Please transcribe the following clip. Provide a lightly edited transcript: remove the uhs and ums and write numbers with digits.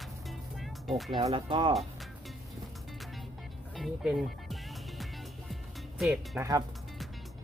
6แล้วแล้วก็ อันนี้เป็น 7นะครับ